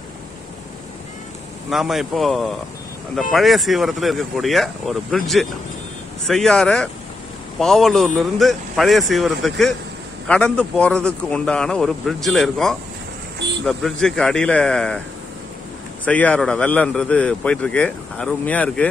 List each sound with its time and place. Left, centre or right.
1.7 s a man's voice: centre
16.1 s a man's voice: centre